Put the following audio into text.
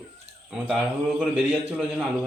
আমার তাড়াহুড়ো করে বেরিয়ে যাচ্ছিলো, ওই জন্য আলু।